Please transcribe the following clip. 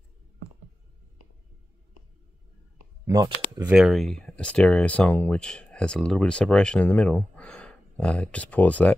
Not very a stereo song, which has a little bit of separation in the middle. Just pause that.